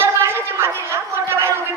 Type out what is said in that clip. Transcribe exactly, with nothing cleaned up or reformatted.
वर्षाच्या म्हातारीला कोर्टाबाहेर उभी.